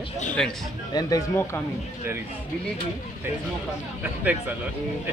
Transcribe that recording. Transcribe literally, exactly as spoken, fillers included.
Thanks. And there's more coming. There is. Believe me, there's more coming. Thanks a lot.